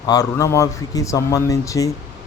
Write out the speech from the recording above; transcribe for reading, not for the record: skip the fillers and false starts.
ఆ రుణమాఫీకి సంబంధించి.